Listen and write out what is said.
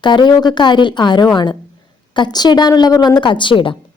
കരയോഗക്കാരിൽ ആരോ ആണ്. കച്ചയിടാനുള്ളവർ വന്ന് കച്ചയിടാം.